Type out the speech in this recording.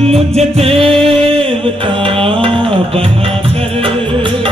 मुझे देवता बनाकर।